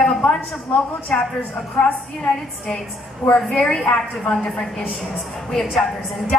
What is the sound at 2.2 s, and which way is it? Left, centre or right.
A woman's voice, centre.